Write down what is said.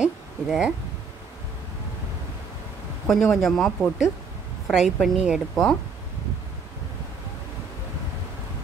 இதை கொஞ்சம் கொஞ்சமாக போட்டு ஃப்ரை பண்ணி எடுப்போம்.